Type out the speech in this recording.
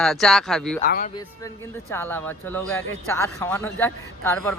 চা খাবি। আমার বেস্ট ফ্রেন্ড কিন্তু চা লাভার। চলো ওকে আগে চা খাওয়ানো যায়, তারপর।